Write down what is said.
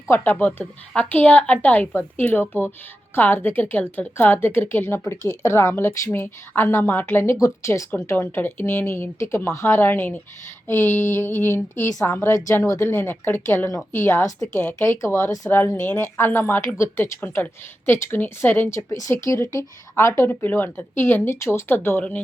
కొట్టబోతుంది. అక్కయ్య అంటే అయిపోద్ది. ఈలోపు కారు దగ్గరికి వెళ్తాడు. కారు దగ్గరికి వెళ్ళినప్పటికీ రామలక్ష్మి అన్న మాటలన్నీ గుర్తు చేసుకుంటూ ఉంటాడు. నేను ఈ ఇంటికి మహారాణిని, ఈ ఈ సామ్రాజ్యాన్ని వదిలి నేను ఎక్కడికి వెళ్ళను, ఈ ఆస్తికి ఏకైక వారసురాలు నేనే అన్న మాటలు గుర్తు తెచ్చుకుంటాడు. తెచ్చుకుని సరే అని చెప్పి సెక్యూరిటీ ఆటోని పిలువ అంటది. ఇవన్నీ చూస్తా దూరం.